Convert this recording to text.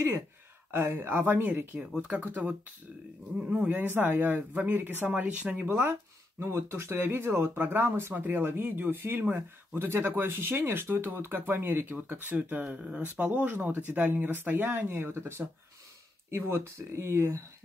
А в Америке, вот как это вот, ну, я не знаю, я в Америке сама лично не была, ну, вот то, что я видела, вот программы смотрела, видео, фильмы, вот у тебя такое ощущение, что это вот как в Америке, вот как все это расположено, вот эти дальние расстояния, вот это все. И вот, и